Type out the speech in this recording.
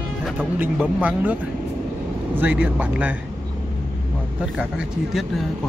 Hệ thống đinh bấm máng nước, dây điện bản lề và tất cả các cái chi tiết của.